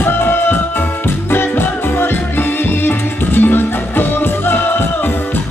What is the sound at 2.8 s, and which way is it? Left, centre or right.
Music, left.